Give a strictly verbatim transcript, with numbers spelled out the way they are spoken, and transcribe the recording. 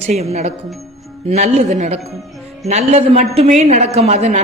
நிச்சயம் நடக்கும். நல்லது நடக்கும். நல்லது மட்டுமே நடக்கும். அது.